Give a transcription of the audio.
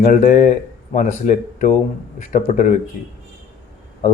നിങ്ങളുടെ മനസ്സിലേറ്റവും ഇഷ്ടപ്പെട്ടൊരു വ്യക്തി. അത്.